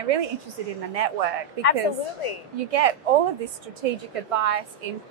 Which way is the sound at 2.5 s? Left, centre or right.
Right.